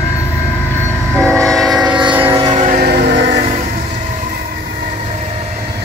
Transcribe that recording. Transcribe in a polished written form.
(no speech)